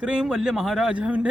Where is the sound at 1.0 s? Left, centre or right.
Centre.